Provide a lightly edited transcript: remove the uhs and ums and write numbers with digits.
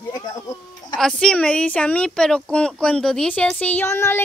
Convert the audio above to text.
Así me dice a mí, pero cuando dice así yo no le